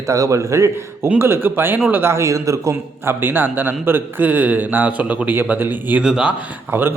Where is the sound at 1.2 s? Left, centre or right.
Right.